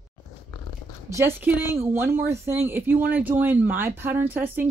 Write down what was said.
Just kidding. One more thing. If you want to join my pattern testing